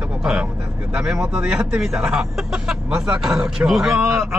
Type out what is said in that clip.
とこかな思ったんですけど、ダメ元でやってみたらまさかの今日僕は。